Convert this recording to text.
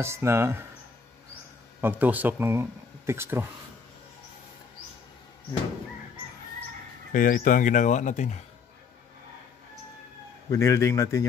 Na magtusok ng tek screw. Kaya ito ang ginagawa natin. Winilding natin.